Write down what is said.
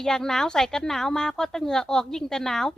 อยากหนาวใส่กันหนาวมา พอแต่เหงื่อออกยิ่งแต่หนาว